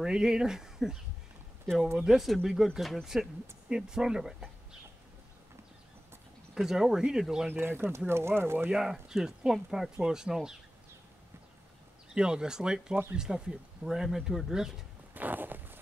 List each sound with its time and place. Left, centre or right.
0.0 s speech: centre
2.0 s speech: centre
6.5 s speech: centre
7.4 s speech: right
8.7 s speech: centre
12.1 s speech: centre
15.1 s a sound: right